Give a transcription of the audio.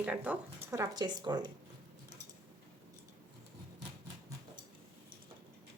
Rub చేసుకోండి.